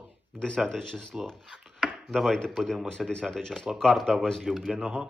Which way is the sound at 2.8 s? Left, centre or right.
Left.